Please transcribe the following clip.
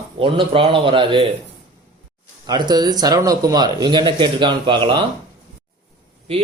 ஒன்றும் ப்ராப்ளம் வராது. அடுத்தது சரவணகுமார், இவங்க என்ன கேட்டிருக்காங்கன்னு பார்க்கலாம்.